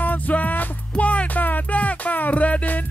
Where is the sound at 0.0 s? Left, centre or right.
Left.